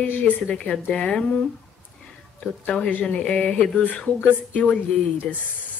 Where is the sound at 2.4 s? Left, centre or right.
Centre.